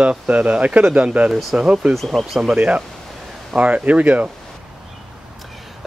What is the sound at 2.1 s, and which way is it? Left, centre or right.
Speech, centre.